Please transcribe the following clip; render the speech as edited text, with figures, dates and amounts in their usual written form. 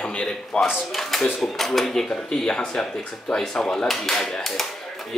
मेरे पास। तो इसको ये करके यहाँ से आप देख सकते हो ऐसा वाला दिया गया है।